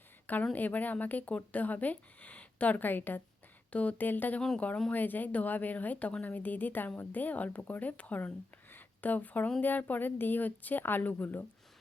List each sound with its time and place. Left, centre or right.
0.5 s a woman's voice: left
3.7 s speech: left
4.0 s a woman's voice: left
8.7 s a sound: left
9.6 s a woman's voice: left